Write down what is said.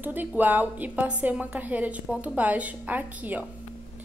Tudo igual e passei uma carreira de ponto baixo aqui, ó.